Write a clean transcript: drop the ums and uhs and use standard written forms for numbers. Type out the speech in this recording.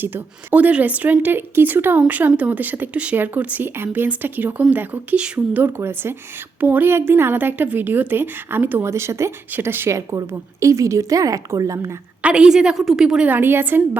ওদের রেস্টুরেন্টের কিছুটা অংশ আমি তোমাদের সাথে একটু শেয়ার করছি। অ্যাম্বিয়েন্সটা কীরকম দেখো, কি সুন্দর করেছে। পরে একদিন আলাদা একটা ভিডিওতে আমি তোমাদের সাথে সেটা শেয়ার করব, এই ভিডিওতে আর অ্যাড করলাম না। আর এই যে দেখো টুপি পরে দাঁড়িয়ে আছেন।